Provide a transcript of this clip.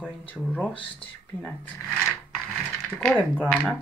Going to roast peanuts. We call them groundnut.